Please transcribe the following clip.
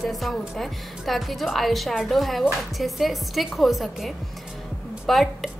जैसा होता है, ताकि जो आई शेडो है वो अच्छे से स्टिक हो सके। बट।